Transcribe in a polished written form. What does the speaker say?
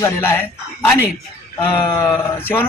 झालेला आहे आणि सेवा.